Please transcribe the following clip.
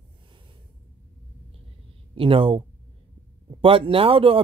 You know, but now the